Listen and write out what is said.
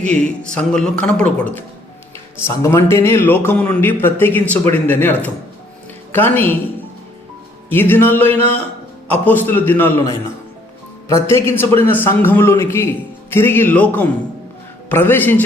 సంఘంలో కనపడకూడదు. సంఘం అంటేనే లోకము నుండి ప్రత్యేకించబడింది అని అర్థం. కానీ ఈ దినాల్లో అయినా అపోస్తుల దినాల్లోనైనా ప్రత్యేకించబడిన సంఘములోనికి తిరిగి లోకం ప్రవేశించి.